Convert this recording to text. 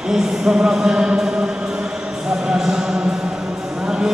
I z powrotem zapraszam na